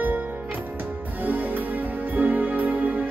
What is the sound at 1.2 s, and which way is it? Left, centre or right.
Music, right.